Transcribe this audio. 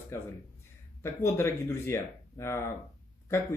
Рассказывали. Так вот, дорогие друзья, как вы